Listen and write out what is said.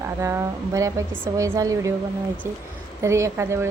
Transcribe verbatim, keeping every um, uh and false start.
आता बऱ्यापैकी सवय झाली व्हिडिओ बनवायची, तरी एखाद्या वेळेस.